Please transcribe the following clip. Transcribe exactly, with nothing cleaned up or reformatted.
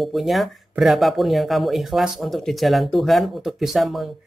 Punya, berapapun yang kamu ikhlas untuk di jalan Tuhan, untuk bisa.